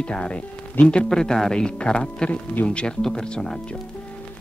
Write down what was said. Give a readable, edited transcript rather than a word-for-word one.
Di interpretare il carattere di un certo personaggio.